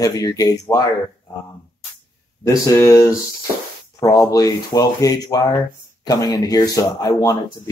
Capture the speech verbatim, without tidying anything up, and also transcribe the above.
Heavier gauge wire. Um, this is probably twelve gauge wire coming into here, so I want it to be.